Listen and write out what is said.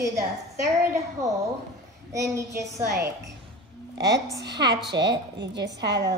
To the third hole, then you just like attach it. You just had a